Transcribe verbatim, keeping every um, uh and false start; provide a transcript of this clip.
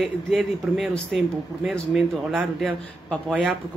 Desde primeiros tempos, primeiros momentos ao lado dele para apoiar, porque.